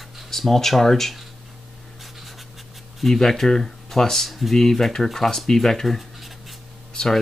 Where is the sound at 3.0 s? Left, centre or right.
Centre.